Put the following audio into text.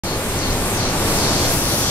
(no speech)